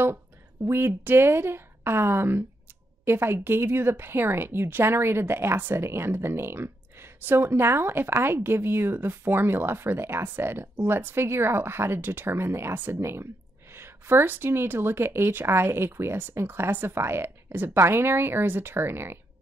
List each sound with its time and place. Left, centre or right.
0.7 s a woman's voice: right